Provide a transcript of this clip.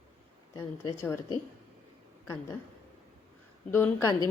त्यानंतर याच्यावरती कांदा, 2 कांदे.